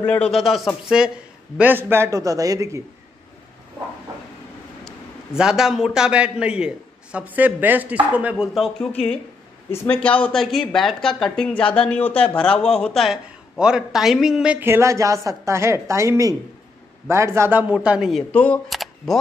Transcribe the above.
Blade होता था, सबसे बेस्ट बैट होता था। ये देखिए, ज़्यादा मोटा बैट नहीं है, सबसे बेस्ट इसको मैं बोलता हूँ, क्योंकि इसमें क्या होता है कि बैट का कटिंग ज़्यादा नहीं होता है, भरा हुआ होता है और टाइमिंग में खेला जा सकता है। टाइमिंग, बैट ज़्यादा मोटा नहीं है तो बहुत।